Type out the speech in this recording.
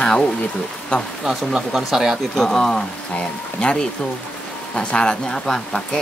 Tahu gitu. Toh langsung melakukan syariat itu. Oh, saya nyari itu. Nah, syaratnya apa? Pakai.